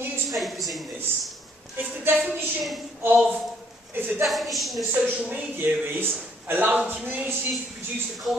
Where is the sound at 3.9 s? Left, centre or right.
Right.